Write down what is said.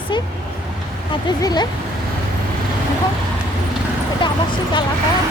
হাতিরঝিলে। এখন এটা আবাসিক এলাকা।